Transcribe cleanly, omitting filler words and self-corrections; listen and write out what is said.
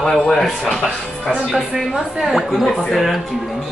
前覚えられてしまった。恥ずかしい。なんかすいません。僕のパセラランキングで2位。